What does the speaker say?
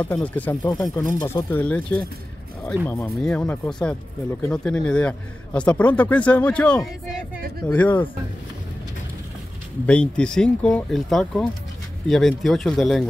Plátanos que se antojan con un vasote de leche. Ay, mamá mía, una cosa de lo que no tienen idea. Hasta pronto, cuídense mucho. Adiós. 25 el taco y a 28 el de lengua.